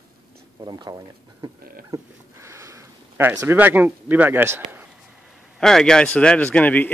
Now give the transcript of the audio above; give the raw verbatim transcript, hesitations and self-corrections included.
That's what I'm calling it. All right, so be back, in, be back, guys. All right, guys, so that is gonna be